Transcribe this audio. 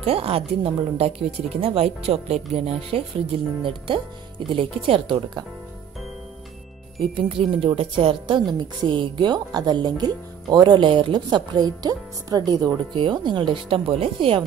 ആദ്യം നമ്മൾ ഉണ്ടാക്കി വെച്ചിരിക്കുന്ന white chocolate ganache ഫ്രിഡ്ജിൽ നിന്നെടുത്ത് ഇതിലേക്ക് ചേർത്ത് കൊടുക്കാം. വിപ്പിംഗ് ക്രീമിന്റെ കൂടെ ചേർത്ത് ഒന്ന് മിക്സ് ചെയ്യുകയോ അതല്ലെങ്കിൽ ഓരോ ലെയറിലും സെപ്പറേറ്റ് സ്പ്രെഡ് ചെയ്ത് കൊടുക്കുകയോ നിങ്ങളുടെ ഇഷ്ടം പോലെ ചെയ്യാവുന്നതാണ്.